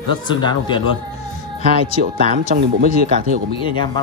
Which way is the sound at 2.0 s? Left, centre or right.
Right.